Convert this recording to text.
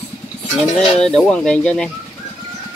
Nhìn thấy đủ ăn tiền chưa anh em?